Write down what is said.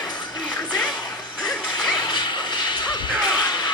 行くぜ。